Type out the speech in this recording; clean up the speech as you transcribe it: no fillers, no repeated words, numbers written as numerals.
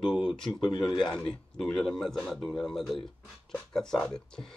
5 milioni di anni, 2 milioni e mezzo, no, 2 milioni e mezzo, cioè cazzate.